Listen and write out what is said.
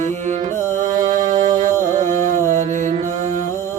না রে না।